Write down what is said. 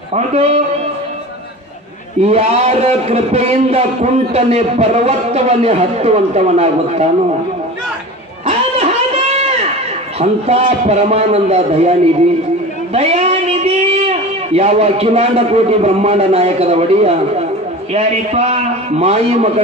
ಹೌದು. ಯಾರ ಕೃಪೆಯಿಂದ ಕುಂಟನೆ ಪರ್ವತವನ್ನೇ ಹತ್ತುವಂತವನಾಗುತ್ತಾನೋ ಅಂತ ಪರಮಾನಂದ ದಯಾನಿಧಿ. ದಯಾನಿಧಿ. ಯಾವ ಅಖಿಲಾಂಡ ಕೋಟಿ ಬ್ರಹ್ಮಾಂಡ ನಾಯಕದ ಒಡೆಯ ಯಾರಿಪ್ಪ? ಮಾಯಿ ಮಕ.